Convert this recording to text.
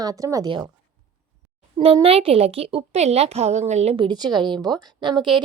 മാത്രം മതിയാവും. നന്നായിട്ട് ഇളക്കി ഉപ്പ് എല്ലാ ഭാഗങ്ങളിലും പിടിച്ചു കഴിയുമ്പോൾ നമുക്ക്.